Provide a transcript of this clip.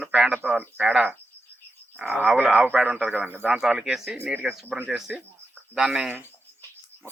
పేడ ఆవు పేడ ఉంటుంది కదండి, దాంతో అలికేసి నీట్గా శుభ్రం చేసి దాన్ని.